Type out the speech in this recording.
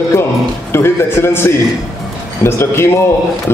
Welcome to His Excellency Mr. Kimmo.